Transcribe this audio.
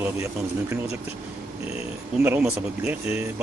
Dolabı yapmanız mümkün olacaktır. Bunlar olmasa bile.